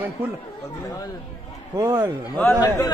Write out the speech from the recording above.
Full. Full.